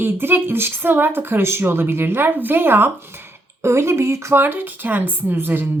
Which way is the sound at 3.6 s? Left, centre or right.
Right.